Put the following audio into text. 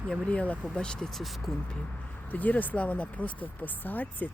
Я мріяла побачити цю скумпію. Тоді росла вона просто в посадці.